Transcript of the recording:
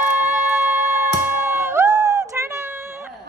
Woo, turn up.